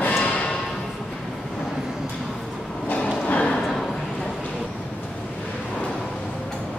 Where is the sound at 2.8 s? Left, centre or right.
Left.